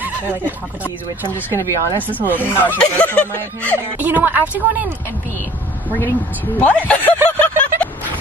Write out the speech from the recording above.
They're like a taco cheese, which I'm just gonna be honest, is a little bit controversial in my opinion. You know what? I have to go in and pee. We're getting two. What?